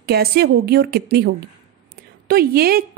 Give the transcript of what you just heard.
कैसे होगी और कितनी होगी। तो ये